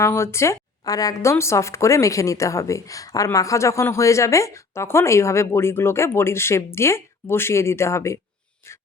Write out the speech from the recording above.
হচ্ছে। আর একদম সফট করে মেখে নিতে হবে। আর মাখা যখন হয়ে যাবে তখন এইভাবে বড়িগুলোকে বড়ির শেপ দিয়ে বসিয়ে দিতে হবে।